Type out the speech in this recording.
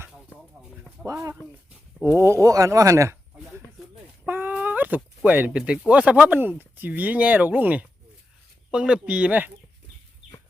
ว้า โอ้โอ้ อันว่าหั่นเนี่ย ป๊าด ตกกล้วยนี่เป็นแต่ โอ้ สภาพมันสิหวีแง่ดอกลุงนี่ เบิ่งเด้อปีไหม